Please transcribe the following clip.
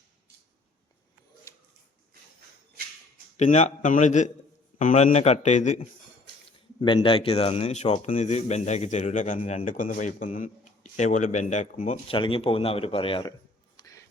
പിന്നെ നമ്മളിത് നമ്മൾ തന്നെ കട്ട് ചെയ്ത് ബെൻഡാക്കിയതാണ്. ഷോപ്പിൽ നിന്ന് ഇത് ബെൻഡാക്കി തരില്ല, കാരണം രണ്ടുക്കൊന്ന് പൈപ്പൊന്നും ഇതേപോലെ ബെൻഡാക്കുമ്പോൾ ചളുങ്ങി പോകുന്ന അവർ പറയാറ്.